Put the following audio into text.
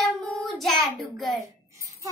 Jammu, Jai Duggar.